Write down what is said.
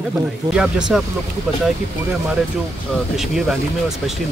बनाई। ये आप जैसे आप लोगों को पता है कि पूरे हमारे जो कश्मीर वैली में और स्पेशली।